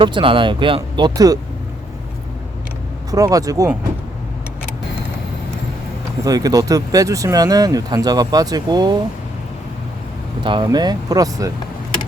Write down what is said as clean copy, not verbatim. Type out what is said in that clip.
어렵진 않아요. 그냥 너트 풀어가지고, 그래서 이렇게 너트 빼주시면은 이 단자가 빠지고, 그 다음에 플러스.